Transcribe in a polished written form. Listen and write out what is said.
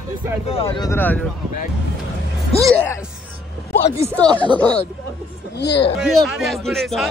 आ जाओ, इधर आ जाओ। यस पाकिस्तान, ये पाकिस्तान।